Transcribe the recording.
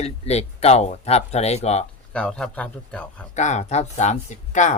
เลข9ทับเท่าไหร่ก็ 9/39ครับ 9/39